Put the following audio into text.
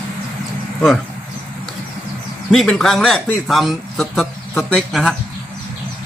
เออ นี่เป็นครั้งแรกที่ทำสเต็กนะฮะ